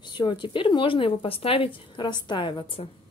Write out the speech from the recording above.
Все, теперь можно его поставить растаиваться.